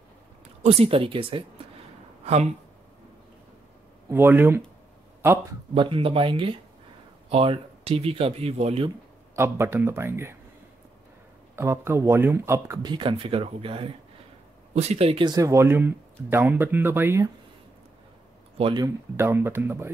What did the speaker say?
उसी तरीके से हम volume up button दबाएंगे और टीवी का भी volume up button दबाएंगे। अब आपका वॉल्यूम अप भी कॉन्फ़िगर हो गया है। उसी तरीके से volume down button दबाइए, volume down button दबाइए।